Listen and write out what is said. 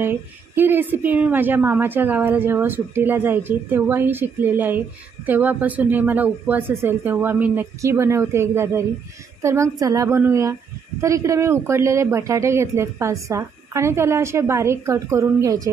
ही recipe मी माझ्या मामाच्या गावाला जेव्हा सुट्टीला जायची तेव्हाही शिकलेले आहे. तेव्हापासून हे मला उपवास असेल तेव्हा मी नक्की बनवते एकदा तरी. तर मग चला बनवूया. तर इकडे मी उकडलेले बटाटे घेतलेत 5-6 आणि त्याला असे बारीक कट करून घ्यायचे.